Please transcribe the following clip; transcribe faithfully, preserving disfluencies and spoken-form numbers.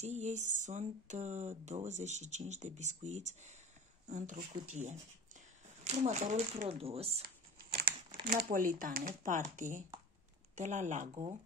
Ei sunt douăzeci și cinci de biscuiți într-o cutie. Următorul produs, Napolitane Party de la Lago.